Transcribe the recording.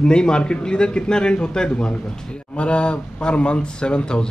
नई मार्केट के लिए इधर कितना रेंट होता है दुकान का? ये हमारा पर मंथ 7,000।